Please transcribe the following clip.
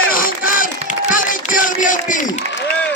অহংকার তারেক জিয়ার বিএনপি।